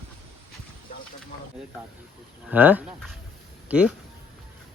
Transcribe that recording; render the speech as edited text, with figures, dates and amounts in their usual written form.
হ্যাঁ, কি?